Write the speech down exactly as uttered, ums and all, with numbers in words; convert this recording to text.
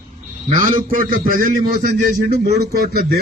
నాలుగు కోట్ల ప్రజల్ని మోసం చేసిండు, మూడు కోట్ల.